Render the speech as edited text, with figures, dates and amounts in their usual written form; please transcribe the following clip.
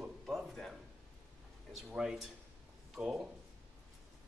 Above them is write goal.